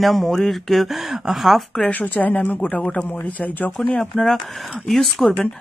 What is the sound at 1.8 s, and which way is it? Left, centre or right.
Speech, left.